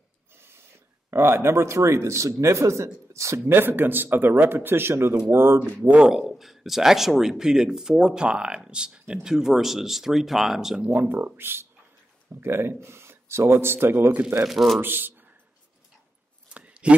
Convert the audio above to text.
All right, number three, the significance of the repetition of the word world. It's actually repeated 4 times in 2 verses, 3 times in 1 verse. Okay, so let's take a look at that verse. He